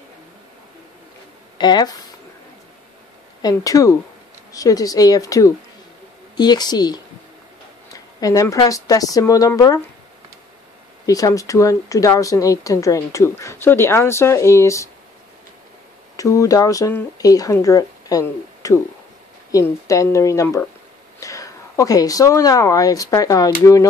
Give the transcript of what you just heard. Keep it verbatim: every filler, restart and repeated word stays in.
F and two, so it is A F two, E X E, and then press decimal number, becomes two thousand eight hundred and two. So the answer is two thousand eight hundred and two in denary number. Okay, so now I expect uh, you know.